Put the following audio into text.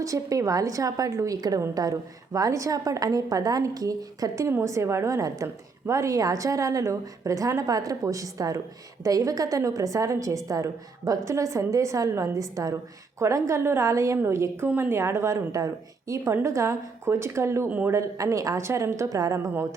చెప్పే వాలిచాపాడ్లు ఇక్కడ ఉంటారు. వాలిచాపాడ్ అనే పదానికి కత్తిని మోసేవాడు అని అర్థం. వారు ఈ ఆచారాలలో ప్రధాన పాత్ర పోషిస్తారు. దైవకథను ప్రసారం చేస్తారు. భక్తుల సందేశాలను అందిస్తారు. కొడంగల్లూరు ఆలయంలో ఎక్కువ మంది ఆడవారు ఉంటారు. ఈ పండుగ కోచికల్లు మూడల్ అనే ఆచారంతో ప్రారంభమవుతుంది.